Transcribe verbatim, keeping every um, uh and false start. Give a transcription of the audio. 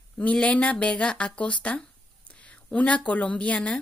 Milena Vega Acosta, una colombiana.